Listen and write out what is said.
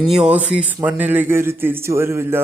ഇനി ഓസീസ് മണ്ണിലേക്ക് ഒരു തിരിച്ചു വരവില്ല.